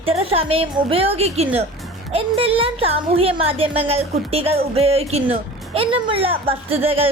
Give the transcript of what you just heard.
എത്ര സമയം ഉപയോഗിക്കുന്നു, എന്തെല്ലാം സാമൂഹ്യ മാധ്യമങ്ങൾ കുട്ടികൾ ഉപയോഗിക്കുന്നു എന്നുമുള്ള വസ്തുതകൾ.